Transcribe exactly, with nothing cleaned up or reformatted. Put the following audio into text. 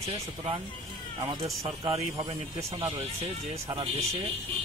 সুতরাং আমাদের সরকারিভাবে নির্দেশনা রয়েছে যে সারা দেশে।